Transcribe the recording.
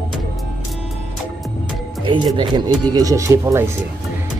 এই যে দেখেন, এইদিকে এসে সে পলাইছে।